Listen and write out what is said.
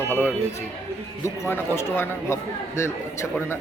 ভালোভাবে রয়েছি। দুঃখ হয় না, কষ্ট হয় না, ভাবতে ইচ্ছা করে না।